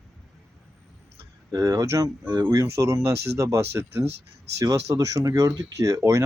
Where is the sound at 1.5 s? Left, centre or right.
Right.